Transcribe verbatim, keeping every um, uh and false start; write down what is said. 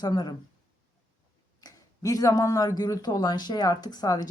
Sanırım. Bir zamanlar gürültü olan şey artık sadece.